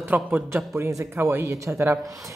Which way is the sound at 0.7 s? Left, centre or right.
Right.